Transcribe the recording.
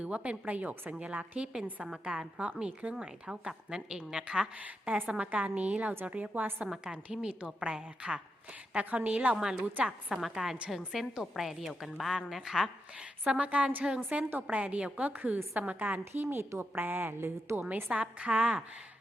อว่าเป็นประโยคสัญลักษณ์ที่เป็นสมการเพราะมีเครื่องหมายเท่ากับนั่นเองนะคะ แต่สมการนี้เราจะเรียกว่าสมการที่มีตัวแปรค่ะ แต่คราวนี้เรามารู้จักสมการเชิงเส้นตัวแปรเดียวกันบ้างนะคะ สมการเชิงเส้นตัวแปรเดียวก็คือสมการที่มีตัวแปรหรือตัวไม่ทราบค่า